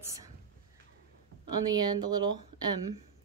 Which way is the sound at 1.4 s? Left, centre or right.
Centre.